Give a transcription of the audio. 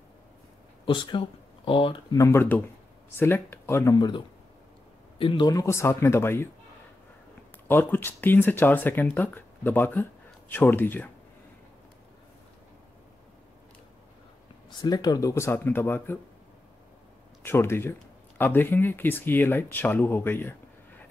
उसको और number 2, select और नंबर 2, इन दोनों को साथ में दबाइए और कुछ 3 से 4 सेकंड तक दबाकर छोड़ दीजिए। सिलेक्ट और 2 को साथ में दबाकर छोड़ दीजिए। आप देखेंगे कि इसकी ये लाइट चालू हो गई है।